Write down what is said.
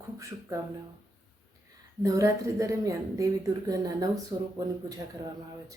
ખૂબ શુભકામનાઓ. નવરાત્રિ દરમિયાન દેવી દુર્ગાના નવ સ્વરૂપોની પૂજા કરવામાં આવે છે.